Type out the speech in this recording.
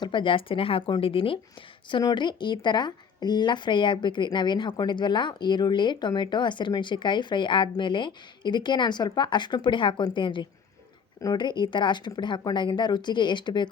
ಸ್ವಲ್ಪ ಜಾಸ್ತಿನೇ ಹಾಕ್ಕೊಂಡಿದ್ದೀನಿ. ಸೊ ನೋಡಿರಿ, ಈ ಥರ ಎಲ್ಲ ಫ್ರೈ ಆಗಬೇಕ್ರಿ. ನಾವೇನು ಹಾಕ್ಕೊಂಡಿದ್ವಲ್ಲ ಈರುಳ್ಳಿ, ಟೊಮೆಟೊ, ಹಸಿರು ಮೆಣಸಿನ್ಕಾಯಿ ಫ್ರೈ ಆದಮೇಲೆ ಇದಕ್ಕೆ ನಾನು ಸ್ವಲ್ಪ ಅರ್ಶಿನ ಪುಡಿ ಹಾಕ್ಕೊತೇನೆ ರೀ. ನೋಡಿರಿ, ಈ ಥರ ಅರ್ಶಿನ ಪುಡಿ ಹಾಕ್ಕೊಂಡಾಗಿಂದ ರುಚಿಗೆ ಎಷ್ಟು ಬೇಕು.